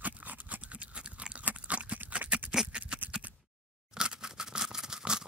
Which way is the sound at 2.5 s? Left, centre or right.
Right.